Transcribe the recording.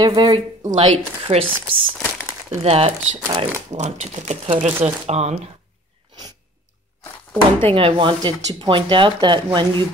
They're very light crisps that I want to put the Körözöt on. One thing I wanted to point out that when you